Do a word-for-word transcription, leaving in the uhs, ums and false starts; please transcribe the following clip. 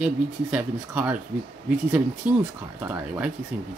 V T seven's cards, V T seventeen's cards. Sorry, why I keep saying V